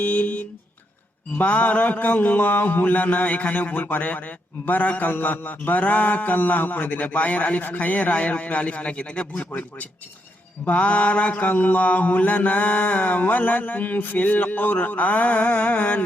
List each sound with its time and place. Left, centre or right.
0.0 s mantra: left